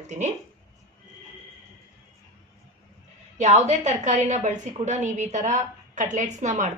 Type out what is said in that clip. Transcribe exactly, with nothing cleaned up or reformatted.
ಯಾವುದೇ ತರಕಾರಿನ ಬಳಸಿ ಕೂಡ ನೀವು ಈ ಥರ ಕಟ್ಲೆಟ್ಸ್ನ ಮಾಡ್ಬೋದು.